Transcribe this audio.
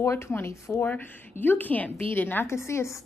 $4.24. You can't beat it. And I can see it's